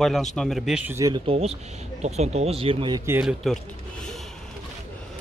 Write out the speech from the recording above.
Байланыш номери 559 99 22 54.